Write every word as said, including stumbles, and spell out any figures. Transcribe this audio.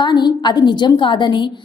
కానీ అది నిజం కాదని.